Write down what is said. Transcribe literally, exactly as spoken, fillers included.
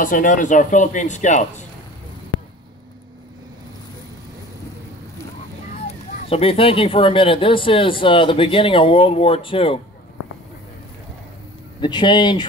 Also known as our Philippine Scouts. So be thinking for a minute. This is uh, the beginning of World War Two. The change.